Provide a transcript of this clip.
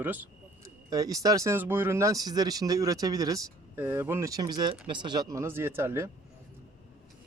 İsterseniz bu üründen sizler için de üretebiliriz. Bunun için bize mesaj atmanız yeterli.